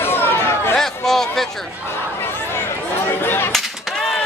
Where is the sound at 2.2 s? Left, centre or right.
Left.